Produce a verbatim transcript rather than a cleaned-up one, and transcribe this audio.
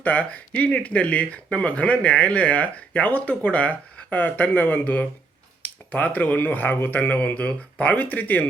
ಈ ನಿಟ್ಟಿನಲ್ಲಿ ನಮ್ಮ ಘನ ನ್ಯಾಯಾಲಯ ಯಾವತ್ತೂ ಕೂಡ ತನ್ನ ಒಂದು ಪಾತ್ರವನ್ನು ಹಾಗೂ ತನ್ನ ಒಂದು ಪಾವಿತ್ರ್ಯತೆಯನ್ನು.